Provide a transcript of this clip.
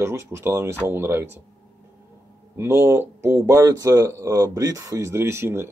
Потому что она мне самому нравится. Но поубавится бритв из древесины.